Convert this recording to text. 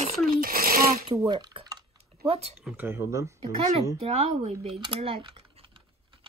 Hopefully have to work. What? Okay, hold on. They're kind of, they're all way big. They're like.